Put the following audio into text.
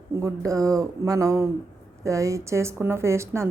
గుడ్డ మనం చేసుకున్న పేస్ట్ని.